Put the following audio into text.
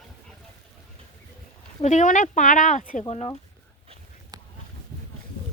ওদিকে মনে হয় পাড়া আছে কোনো।